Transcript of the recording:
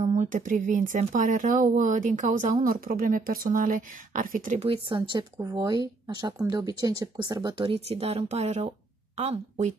Multe privințe. Îmi pare rău, din cauza unor probleme personale ar fi trebuit să încep cu voi, așa cum de obicei încep cu sărbătoriții, dar îmi pare rău, am uitat.